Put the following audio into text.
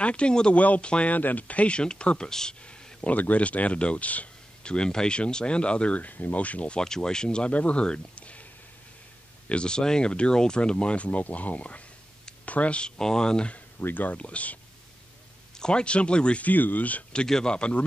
Acting with a well-planned and patient purpose. One of the greatest antidotes to impatience and other emotional fluctuations I've ever heard is the saying of a dear old friend of mine from Oklahoma: press on regardless. Quite simply refuse to give up. And